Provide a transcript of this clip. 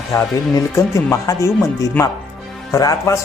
આવેલ નીલકંઠ મહાદેવ મંદિરમાં રાતવાસો.